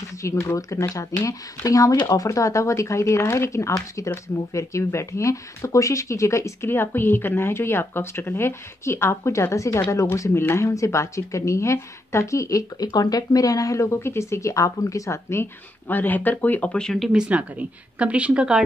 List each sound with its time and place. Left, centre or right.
0.2 s a woman's voice: left
6.7 s a woman's voice: left
15.9 s speech: left; by 17.1 s centre
17.1 s a woman's voice: centre